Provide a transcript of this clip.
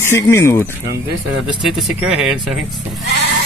5 minutos. Não, desse 35 eu errei, esse é 25.